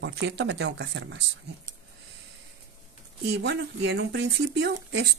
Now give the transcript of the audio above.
Por cierto, me tengo que hacer más, ¿eh? Y bueno, y en un principio esto.